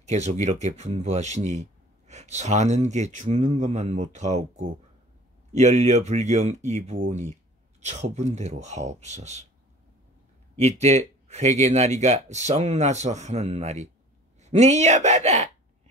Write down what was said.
계속 이렇게 분부하시니 사는 게 죽는 것만 못하옵고 열려불경 이부오니 처분대로 하옵소서. 이때 회계나리가 썩나서 하는 말이, 네 여봐라!